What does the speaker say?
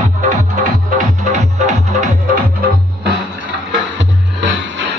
(no speech)